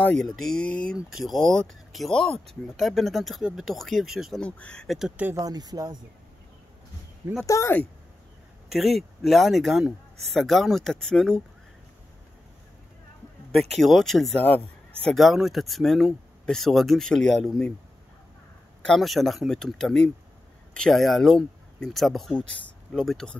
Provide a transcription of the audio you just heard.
ילדים, קירות, קירות. ממתי בן אדם צריך להיות בתוך קיר כשיש לנו את הטבע הנפלא הזה? ממתי? תראי, לאן הגענו? סגרנו את עצמנו בקירות של זהב. סגרנו את עצמנו בסורגים של יהלומים. כמה שאנחנו מטומטמים כשהיהלום נמצא בחוץ, לא בתוך הקיר.